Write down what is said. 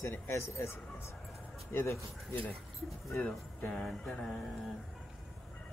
नहीं, ऐसे ऐसे ऐसे। ये देखो, ये देखो, ये देखो, टन टन।